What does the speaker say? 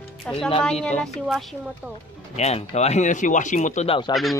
Kasama niya na si Washimoto. Yan, kawain niya si Washimoto daw, sabi ni